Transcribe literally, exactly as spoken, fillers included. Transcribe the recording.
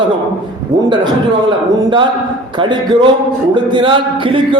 உலகம். உண்ட ரசம் சொல்லுவாங்கல்ல, உண்டால் கழிக்கிறோம், உடுத்தினால் கிழிக்கிறோம்.